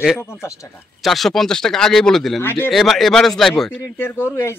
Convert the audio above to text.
450 টাকা। 450 টাকা আগেই বলে দিলেন, average live weight. প্রিন্টের গরু এই।